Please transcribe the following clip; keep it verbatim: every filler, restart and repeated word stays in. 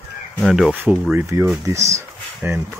I'm going to do a full review of this and put